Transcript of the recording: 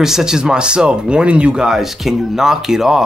Such as myself warning you guys, can you knock it off?